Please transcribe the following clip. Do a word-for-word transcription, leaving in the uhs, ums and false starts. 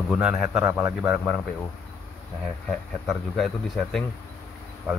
Penggunaan heater apalagi barang-barang P U. Nah, heater juga itu disetting.